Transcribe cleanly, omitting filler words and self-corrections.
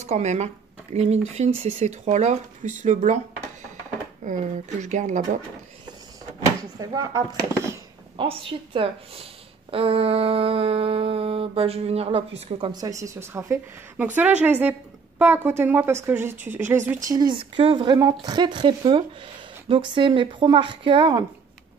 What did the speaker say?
Quand même, hein. Les mines fines, c'est ces trois-là, plus le blanc que je garde là-bas. Je vous ferai voir après. Ensuite, je vais venir là, puisque comme ça, ici, ce sera fait. Donc ceux-là, je les ai pas à côté de moi parce que je les utilise que vraiment très très peu. Donc c'est mes Pro Marqueurs.